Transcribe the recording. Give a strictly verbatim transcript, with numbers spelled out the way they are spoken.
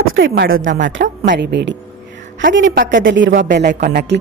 Subscribe ಮಾಡೋದನ್ನ ಮಾತ್ರ ಮರಿಬೇಡಿ. ಹಾಗೆಯೇ ಪಕ್ಕದಲ್ಲಿರುವ ಬೆಲ್ ಐಕಾನ್ನ ಕ್ಲಿಕ್.